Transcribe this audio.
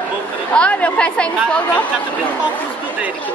Ó, meu pé saindo fogo, ó. Tá também o óculos do Derek.